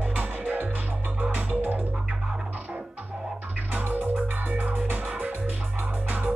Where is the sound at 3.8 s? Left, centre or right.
Right.